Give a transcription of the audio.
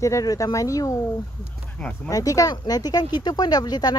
Kita dah duduk Taman Riu. Ha, nanti kan kita pun dah boleh tanam.